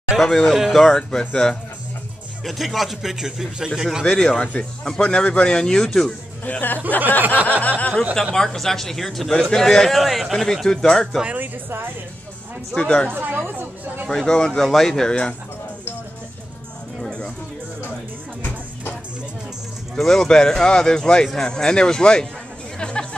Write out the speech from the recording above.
Probably a little dark, but Yeah, take lots of pictures. People say take this is video, actually. I'm putting everybody on YouTube. Yeah. Proof that Mark was actually here tonight. But it's gonna be too dark though. Finally decided. It's too dark. If we go into the light here, yeah. There we go. It's a little better. Ah, there's light, huh? And there was light.